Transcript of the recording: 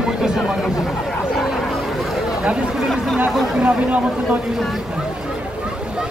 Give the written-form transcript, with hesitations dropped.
Pojďte sem, Já vždycky vymyslím nějakou kravinu a moc se toho nikdo chytne.